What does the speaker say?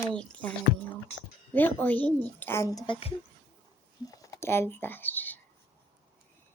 Yükleniyor. Ve oyun yüklendi. Bakın. Geldiler.